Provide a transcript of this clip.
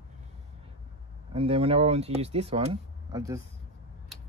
And then whenever I want to use this one, I'll just